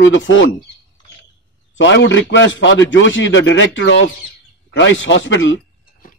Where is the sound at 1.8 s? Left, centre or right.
Left.